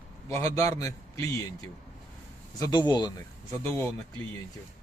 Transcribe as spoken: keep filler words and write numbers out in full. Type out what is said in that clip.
Благодарних клієнтів. Задоволених, задоволених клієнтів.